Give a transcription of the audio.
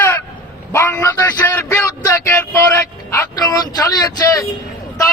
বাংলাদেশের বিরুদ্ধে একের পর এক আক্রমণ চালিয়েছে।